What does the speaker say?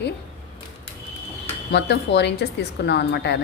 మొత్తం 4 ఇంచెస్ తీసుకున్నాం అనమాట.